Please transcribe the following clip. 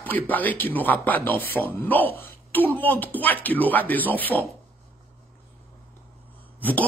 Préparé qu'il n'aura pas d'enfants. Non, tout le monde croit qu'il aura des enfants. Vous